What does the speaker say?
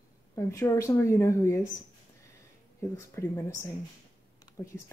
I'm sure some of you know who he is. He looks pretty menacing, like he's